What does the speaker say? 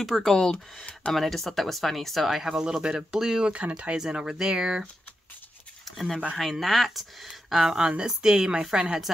Super gold. And I just thought that was funny. So I have a little bit of blue. It kind of ties in over there. And then behind that, on this day, my friend had sent